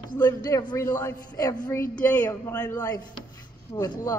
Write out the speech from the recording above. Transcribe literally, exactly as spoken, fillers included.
Lived every life, every day of my life with love.